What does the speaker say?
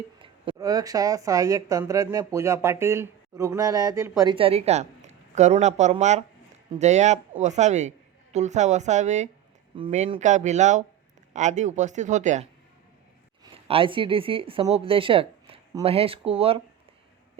प्रयोगशाळा सहाय्यक तंत्रज्ञ पूजा पाटील, रुग्णालयातील परिचारिका करुणा परमार, जया वसावे, तुलसा वसावे, मेनका भिलाव आदी उपस्थित होत्या. ICDC समुपदेशक महेश कुवर.